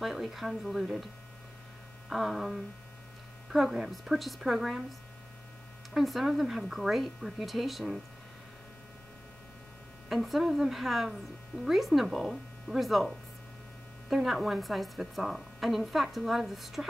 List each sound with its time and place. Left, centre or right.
0.0 s a woman's voice: centre
5.9 s a woman's voice: centre
10.0 s a woman's voice: centre